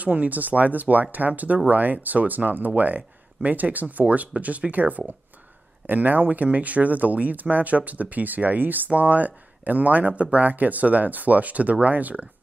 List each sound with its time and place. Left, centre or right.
0.0 s speech: right